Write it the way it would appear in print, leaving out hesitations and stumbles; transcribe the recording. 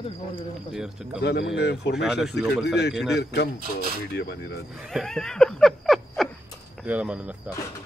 ډېر چې کوم دا له موږ انفارمیشن سیکرټري دی چې ډېر کم په میډیا باندې راځي. ډېره مننه ستاسو.